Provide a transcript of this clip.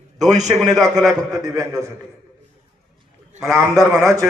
200 गुन्हे दाखल आहे फक्त दिव्यांगासाठी. मला आमदार म्हणायचे.